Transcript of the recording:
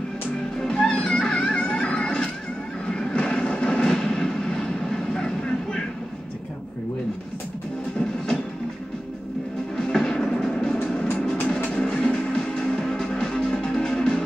Decapre wins.